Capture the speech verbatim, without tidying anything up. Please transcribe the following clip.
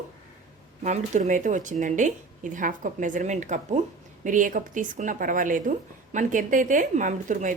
మామిడి తురుము అయితే వచ్చిందండి. ఇది half cup measurement cup. మీరు ఏ కప్పు తీసుకున్నా పర్వాలేదు. మనకి ఎంతైతే మామిడి తురుము.